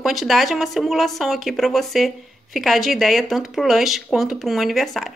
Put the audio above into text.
A quantidade é uma simulação aqui para você ficar de ideia tanto para o lanche quanto para um aniversário.